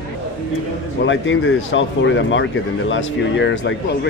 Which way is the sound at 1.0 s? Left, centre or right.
Left.